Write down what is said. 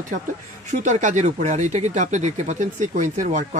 আপনার সুতার কাজের উপরে। আর এটা কিন্তু আপনি দেখতে পাচ্ছেন সিকোয়েন্সের ওয়ার্ক।